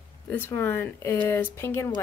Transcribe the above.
This one is pink and white.